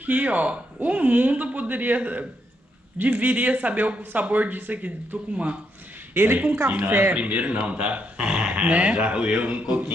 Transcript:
Aqui, ó. O mundo deveria saber o sabor disso aqui, de Tucumã. Ele com café. E não é o primeiro não, tá? Né? Já roeu um coquinho.